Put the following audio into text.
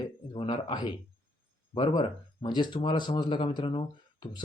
होणार आहे, बरोबर? म्हणजेच तुम्हाला समजलं का मित्रांनो? तुमचं?